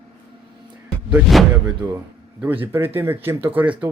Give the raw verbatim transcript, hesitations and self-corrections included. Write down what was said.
До чого я веду? Друзі, перед тим, як чим-то користуватися,